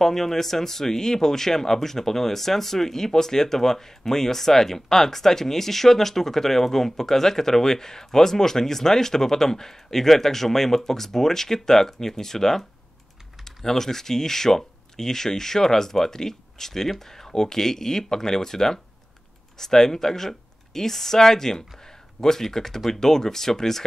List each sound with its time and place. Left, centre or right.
0.0 s speech: centre
13.7 s speech: centre